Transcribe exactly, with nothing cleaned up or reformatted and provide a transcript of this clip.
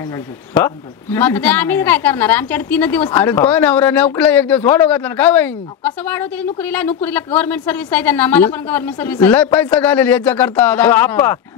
हा? मग आता ते आम्ही काय करणार? आमच्याकडे तीन दिवस. अरे तो नवरा नोकरीला एक दिवस वाढव घातला ना, काय बाई? कसं वाढवते नोकरीला? नोकरीला गव्हर्नमेंट सर्व्हिस आहे त्यांना, मला पण गव्हर्नमेंट सर्व्हिस आहे. लय पैसा घालेल याच्या करता. आप्पा.